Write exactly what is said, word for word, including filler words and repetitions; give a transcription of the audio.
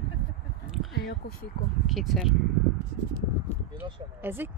אני לא קופיקו. קיצר. איזה.